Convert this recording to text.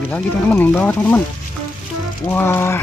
Lagi teman-teman, yang bawah teman-teman. Wah.